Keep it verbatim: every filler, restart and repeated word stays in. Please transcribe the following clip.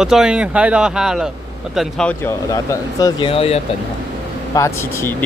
我终于拍到他了，我等超久了，等这几天都在等他。八七七。